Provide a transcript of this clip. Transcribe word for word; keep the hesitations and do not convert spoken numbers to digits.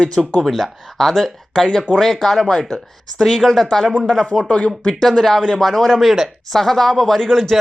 ചുക്കുമില്ല. അത് കഴിഞ്ഞ കുറേ കാലമായിട്ട് സ്ത്രീകളുടെ തലമുണ്ടന ഫോട്ടോയും പിറ്റേന്ന് രാവിലെ മനോരമയുടെ സഹതാപ വരികളും ചേർന്ന്.